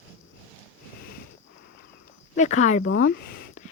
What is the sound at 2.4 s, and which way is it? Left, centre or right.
Speech, left.